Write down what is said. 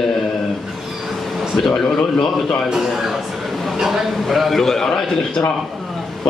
بتوع العلوم اللي هو بتوع اللغة. براءة الاختراع.